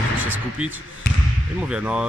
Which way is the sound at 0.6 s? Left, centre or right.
Centre.